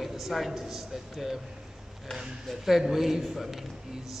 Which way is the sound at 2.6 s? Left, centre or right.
Centre.